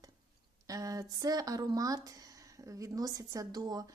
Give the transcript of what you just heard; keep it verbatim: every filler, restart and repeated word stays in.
Це аромат відноситься до